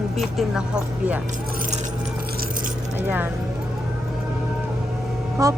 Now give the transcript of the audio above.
Bitin na hopia. Ayan.